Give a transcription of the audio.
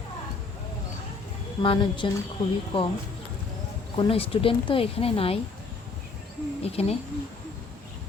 মানুষজন খুবই কম, কোনো স্টুডেন্ট তো এখানে নাই এখানে।